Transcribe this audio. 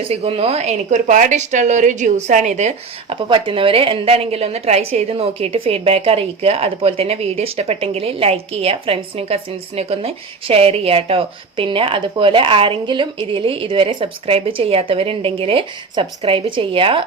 വിശ്വസിക്കുന്നു. എനിക്കൊരുപാട് ഇഷ്ടമുള്ള ഒരു ജ്യൂസാണിത്. അപ്പോൾ പറ്റുന്നവർ എന്താണെങ്കിലും ഒന്ന് ട്രൈ ചെയ്ത് നോക്കിയിട്ട് ഫീഡ്ബാക്ക് അറിയിക്കുക. അതുപോലെ തന്നെ വീഡിയോ ഇഷ്ടപ്പെട്ടെങ്കിൽ ലൈക്ക് ചെയ്യുക, ഫ്രണ്ട്സിനും കസിൻസിനൊക്കെ ഒന്ന് ഷെയർ ചെയ്യുക കേട്ടോ. പിന്നെ അതുപോലെ ആരെങ്കിലും ഇതിൽ ഇതുവരെ സബ്സ്ക്രൈബ് ചെയ്യാത്തവരുണ്ടെങ്കിൽ സബ്സ്ക്രൈബ് ചെയ്യുക.